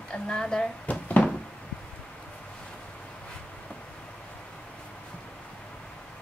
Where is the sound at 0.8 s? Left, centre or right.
Left.